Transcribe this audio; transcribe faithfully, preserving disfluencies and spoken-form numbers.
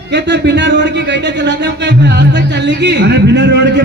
के तो बिना रोड की गाड़ी चलाते हम कहीं आज तक चलेगी? अरे बिना रोड के।